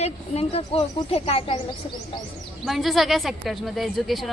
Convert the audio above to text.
नेमकं कुठे काय काय लक्ष दिलं पाहिजे? म्हणजे सगळ्या सेक्टर्समध्ये, एज्युकेशन.